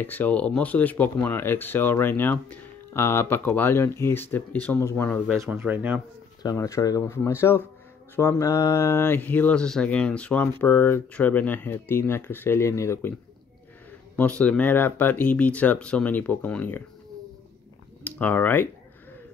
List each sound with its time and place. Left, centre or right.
0.0 s speech: centre
5.4 s speech: centre
6.4 s speech: centre
14.1 s speech: centre
18.0 s speech: centre